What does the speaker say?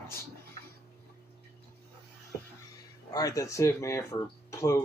Alright, that's it, man, for Plogue